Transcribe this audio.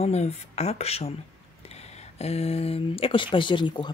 W Action. Jakoś w październiku.